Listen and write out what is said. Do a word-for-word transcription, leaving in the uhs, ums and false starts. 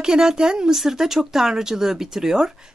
Akhenaten Mısır'da çok tanrıcılığı bitiriyor.